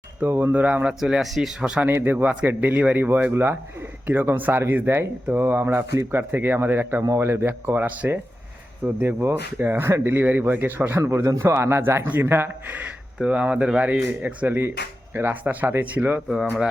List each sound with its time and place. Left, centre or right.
0.2 s speech: right
0.9 s speech: centre
1.9 s speech: right
11.0 s speech: right
13.1 s speech: centre